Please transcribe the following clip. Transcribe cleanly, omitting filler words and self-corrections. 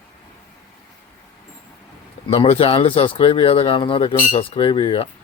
നമ്മുടെ channel subscribe ചെയ്യാതെ കാണുന്നവരൊക്കെ ഒന്ന് സബ്സ്ക്രൈബ് ചെയ്യുക.